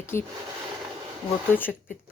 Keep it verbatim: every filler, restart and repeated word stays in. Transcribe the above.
Такий лоточок.